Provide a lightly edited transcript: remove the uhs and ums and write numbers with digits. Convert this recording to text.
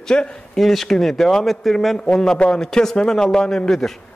İlişkini devam ettirmen, onunla bağını kesmemen Allah'ın emridir.